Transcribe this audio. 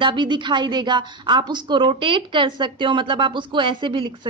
भी दिखाई देगा। आप उसको रोटेट कर सकते हो, मतलब आप उसको ऐसे भी लिख सकते।